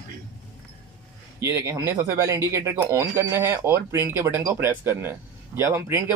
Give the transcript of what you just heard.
ये देखें, हमने सबसे पहले इंडिकेटर को ऑन करना है और प्रिंट के बटन को प्रेस करना है। जब हम प्रिंट के